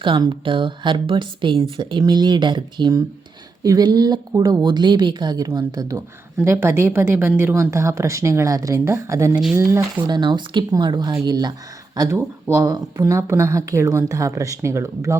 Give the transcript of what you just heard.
Comte, Herbert Spence, Emile Durkheim ಇವೆಲ್ಲ ಕೂಡ ಓದಲೇಬೇಕಾಗಿರುವಂಥದ್ದು. ಅಂದರೆ ಪದೇ ಪದೇ ಬಂದಿರುವಂತಹ ಪ್ರಶ್ನೆಗಳಾದ್ದರಿಂದ ಅದನ್ನೆಲ್ಲ ಕೂಡ ನಾವು ಸ್ಕಿಪ್ ಮಾಡುವ ಹಾಗಿಲ್ಲ. ಅದು ಪುನಃ ಪುನಃ ಕೇಳುವಂತಹ ಪ್ರಶ್ನೆಗಳು. ಬ್ಲಾಕ್.